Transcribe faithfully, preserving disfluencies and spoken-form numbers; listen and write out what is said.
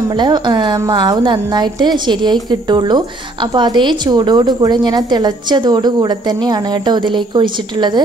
നമ്മൾ മാവ് നന്നായിട്ട് ശരിയായി കിട്ടുള്ളൂ. അപ്പോൾ അതേ ചൂടോടുകൂടെ ഞാൻ ആ തിളച്ചതോടുകൂടെ തന്നെയാണ് കേട്ടോ ഇതിലേക്ക് ഒഴിച്ചിട്ടുള്ളത്.